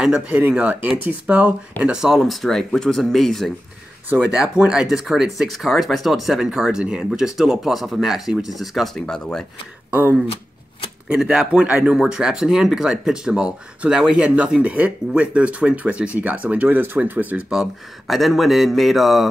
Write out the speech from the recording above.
End up hitting a Anti-Spell and a Solemn Strike, which was amazing. So at that point, I discarded 6 cards, but I still had 7 cards in hand, which is still a plus off of Maxx, which is disgusting, by the way. And at that point, I had no more traps in hand because I had pitched them all. So that way he had nothing to hit with those Twin Twisters he got. So enjoy those Twin Twisters, bub. I then went in, made a